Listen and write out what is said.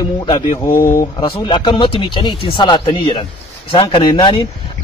Dhabe hoo, Rasuulli akkanumatti miiccanii ittiin salaattanii jedhan. Isaan kana jennaaniin.